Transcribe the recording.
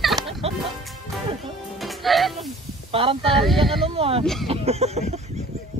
Parang tari ang ano mo ah.